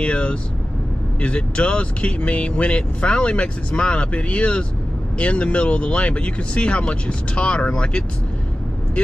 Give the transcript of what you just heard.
Is it does keep me, when it finally makes its mind up, it is in the middle of the lane, but you can see how much it's tottering. Like it's